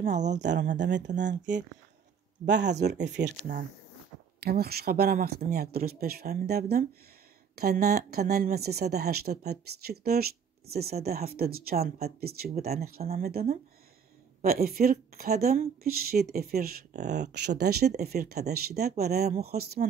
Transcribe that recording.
Малол даромада метавонанд, ки ба ҳазур эфир кунанд. Ҳамин хушхабарам вақтам як рӯз пеш фаҳмида будам. Канали ма 380 подписчик дошт, 370 чанд подписчик буд, аниқша намедонам. Ва эфир кардам, ки шид, эфир кушода шид, эфир карда шидак. Барои ҳамон хостум.